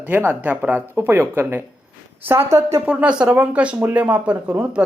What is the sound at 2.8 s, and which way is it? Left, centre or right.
Speech, centre.